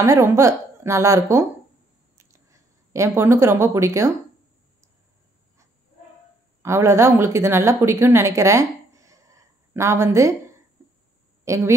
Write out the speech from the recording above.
ரொம்ப நல்லாயிருக்கும். என் பொண்ணுக்கு ரொம்ப பிடிக்கும். அவ்வளோதான். உங்களுக்கு இது நல்லா பிடிக்கும்னு நினைக்கிறேன். நான் வந்து எங்கள்